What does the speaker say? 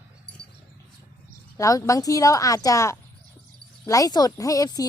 เราบางทีเราอาจจะ ไลฟ์สดให้ FC